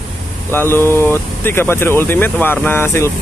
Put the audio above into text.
Lalu 3 Pajero Ultimate warna silver.